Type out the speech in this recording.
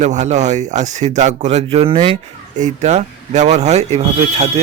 ভালো হয়। আর সেই দাগ করার জন্যে এইটা ব্যবহার হয়। এভাবে ছাদে।